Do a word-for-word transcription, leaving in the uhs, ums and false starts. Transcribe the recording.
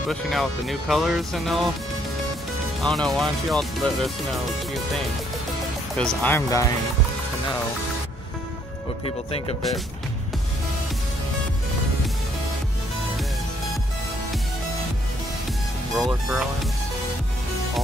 Especially now with the new colors and all. I don't know, why don't you all let us know what you think? Because I'm dying to know what people think of it. There it is. Roller purlins.